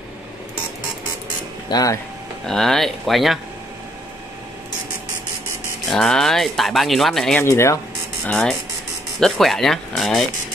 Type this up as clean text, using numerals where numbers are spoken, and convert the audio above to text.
Đây, đấy, quay nhá. Đấy, tải 3000W này anh em nhìn thấy không? Đấy, rất khỏe nhá. Đấy.